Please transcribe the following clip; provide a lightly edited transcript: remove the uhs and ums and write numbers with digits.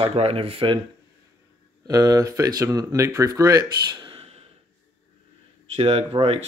Tag right and everything. Fitted some Nukeproof grips. See there, brakes.